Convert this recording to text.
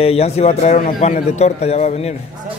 Yancy va a traer unos panes de torta, ya va a venir.